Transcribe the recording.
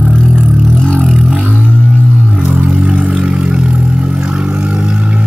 (no speech)